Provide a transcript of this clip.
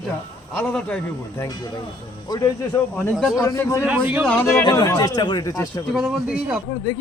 আলাদা টাইপের বই। Thank you, thank you. ওইটাই যে সব অনেকটা প্রত্যেক বছর বইগুলো আলাদা রকমের হয়। চেষ্টা করি, একটু চেষ্টা সত্যি কথা বলতে কি, আপনার দেখি।